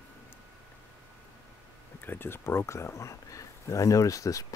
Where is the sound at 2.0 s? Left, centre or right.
Left.